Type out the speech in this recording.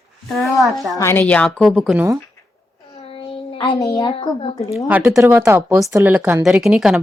తరువాత ఆయన యాకోబుకును ఆయన యాకోబుకును అటు తరువాత అపోస్తలులకందరికీ.